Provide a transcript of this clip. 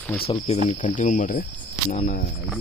ಒಂದು ಸ್ವಲ್ಪ ಇದನ್ನು ಕಂಟಿನ್ಯೂ ಮಾಡಿರಿ. ನಾನು.